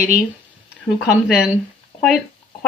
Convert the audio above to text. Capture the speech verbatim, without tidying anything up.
Lady who comes in quite, quite.